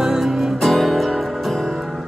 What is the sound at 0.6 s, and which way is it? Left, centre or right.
Music, centre.